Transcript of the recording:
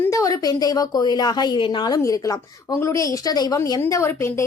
எந்த ஒரு பெண் தெய்வ கோயிலாக வேணாலும் இருக்கலாம். உங்களுடைய இஷ்ட தெய்வம் எந்த ஒரு பெண்.